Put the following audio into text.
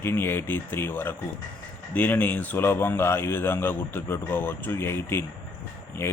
1883 వరకు. దీనిని సులభంగా ఈ విధంగా గుర్తుపెట్టుకోవచ్చు. 18.